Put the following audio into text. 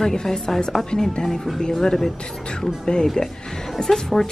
Like if I size up in it, then it would be a little bit too big. It says